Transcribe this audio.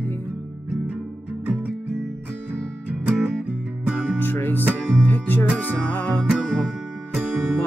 You. I'm tracing pictures on the wall.